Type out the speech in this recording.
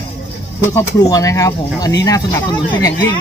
เพื่อครอบครัวนะครับผมอันนี้น่าสนับสนุนเป็นอย่างยิ่ง